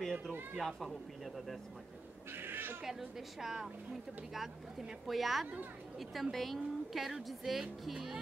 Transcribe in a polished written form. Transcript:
Pedro Piá Farroupilha da 15ª. Eu quero deixar muito obrigado por ter me apoiado e também quero dizer que